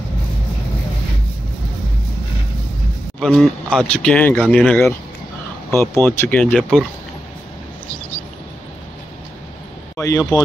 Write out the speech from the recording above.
अपन आ चुके हैं गांधीनगर और पहुंच चुके हैं जयपुर। भाइयों पहुंच।